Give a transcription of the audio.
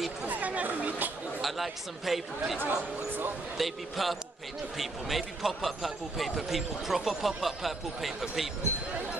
People. I like some paper people. They be purple paper people, maybe pop-up purple paper people, proper pop-up purple paper people.